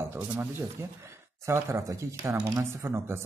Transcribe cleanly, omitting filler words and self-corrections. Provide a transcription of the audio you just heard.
O zaman diyeceğiz ki sağ taraftaki iki tane moment sıfır noktası.